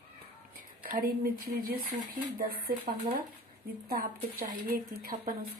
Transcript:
खड़ी मिर्ची लीजिए सूखी 10 से 15, जितना आपको चाहिए तीखापन।